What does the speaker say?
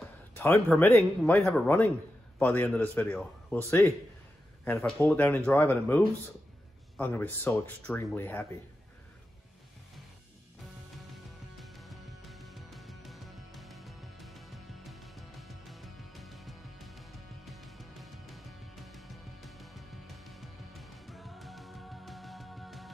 Time permitting, we might have it running by the end of this video. We'll see. And if I pull it down in drive and it moves, I'm gonna be so extremely happy.